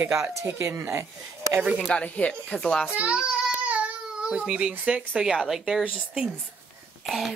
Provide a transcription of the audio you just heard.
It got taken, everything got a hit because of last week with me being sick. So yeah, like there's just things.